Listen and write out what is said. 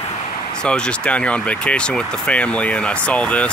So I was just down here on vacation with the family and I saw this.